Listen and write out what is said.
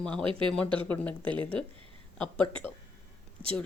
మా వైపు ఏమంటారు కూడా నాకు తెలీదు. అప్పట్లో.